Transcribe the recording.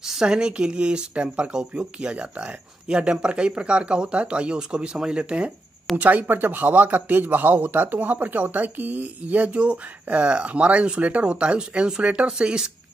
सहने के लिए इस डैम्पर का उपयोग किया जाता है। यह डैम्पर कई प्रकार का होता है, तो आइए उसको भी समझ लेते हैं। ऊंचाई पर जब हवा का तेज बहाव होता है तो वहाँ पर क्या होता है कि यह जो हमारा इंसुलेटर होता है, उस इंसुलेटर से इस